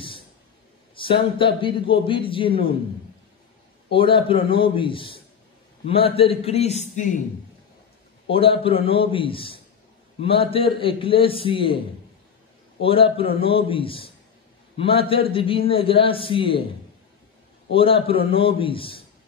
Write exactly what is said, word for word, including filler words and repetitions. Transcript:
Sancta Virgo Virginum, ora pro nobis. Mater Christi, ora pro nobis. Mater Ecclesiae, ora pro nobis. Mater Divinae Gratiae, ora pro nobis.